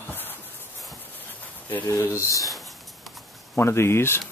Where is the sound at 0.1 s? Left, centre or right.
Left.